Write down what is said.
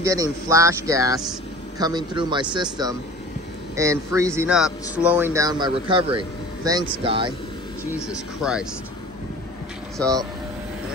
Getting flash gas coming through my system and freezing up, slowing down my recovery. Thanks, guy. Jesus Christ. So.